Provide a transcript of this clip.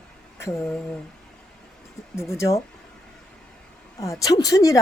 그 누구죠? 청춘이라.